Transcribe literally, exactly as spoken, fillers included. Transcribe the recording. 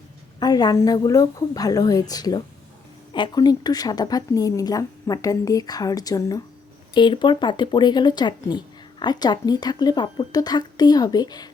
আর রান্নাগুলোও খুব ভালো হয়েছিল। এখন একটু সাদা ভাত নিয়ে নিলাম মাটন দিয়ে খাওয়ার জন্য। এরপর পাতে পড়ে গেল চাটনি। আর চাটনি থাকলে পাঁপড় তো থাকতেই হবে।